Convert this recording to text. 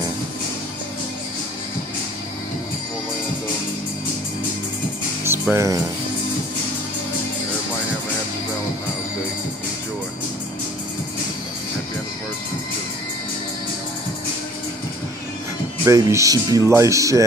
Orlando. Spain. Everybody have a happy Valentine's Day. Enjoy. Happy anniversary too. Baby, she be like.